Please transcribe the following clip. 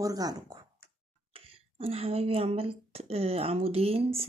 وارجع لكم. أنا حبايبي عملت عمودين.